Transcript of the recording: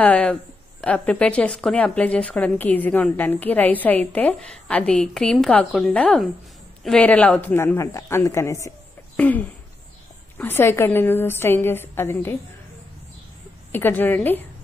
Prepare చేసుకుని apply చేసుకోవడానికి ఈజీగా ఉండడానికి. రైస్ అయితే అది క్రీమ్ కాకుండా వేరేలా అవుతుంది అనమాట, అందుకనేసి. సో ఇక్కడ నేను స్ట్రెయిన్ చేసి అదేంటి ఇక్కడ చూడండి.